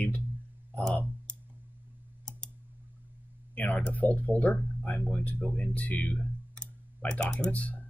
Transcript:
In our default folder, I'm going to go into my documents.